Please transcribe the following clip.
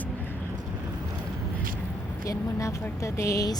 Yan muna for today.